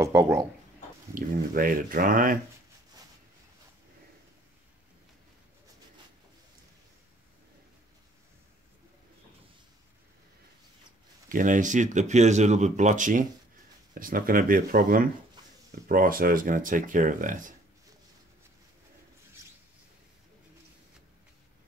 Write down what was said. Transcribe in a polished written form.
Of bog roll. Giving the blade a dry. Okay, now you see it appears a little bit blotchy. It's not going to be a problem. The Brasso is going to take care of that.